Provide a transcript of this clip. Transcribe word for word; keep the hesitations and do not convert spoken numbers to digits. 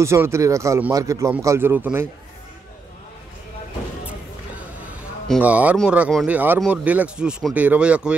Two seventy three రకాలు మార్కెట్లో అమ్మకాలు జరుగుతున్నాయి. ఇంకా ఆర్మూర్ రకం అండి. ఆర్మూర్ డీలక్స్ చూసుకుంటే ఇరవై ఒక్క.